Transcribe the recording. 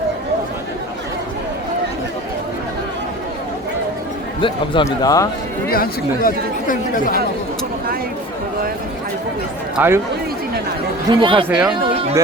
네, 감사합니다. 우리 한 식구가 지금 화장실 가서 안 하고. 그거 잘 보고 있어요. 아유, 보이지는 않아요. 행복하세요. 네.